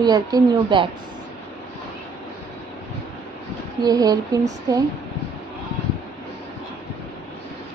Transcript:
Year के new bags. ये hair pins थे।